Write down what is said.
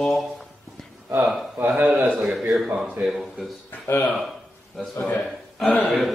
Wall? Oh, well, I had it as like a beer pong table because Oh, that's why. Okay. We have